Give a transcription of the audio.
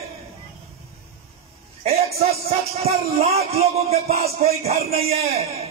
170 लाख लोगों के पास कोई घर नहीं है।